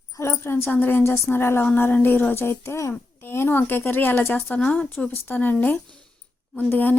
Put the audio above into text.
Hello friends, అందరూ ఏం చేస్తున్నారు, ఎలా ఉన్నారండి? ఈరోజు అయితే నేను వంకాయ కర్రీ ఎలా చేస్తానో చూపిస్తానండి. ముందుగానే.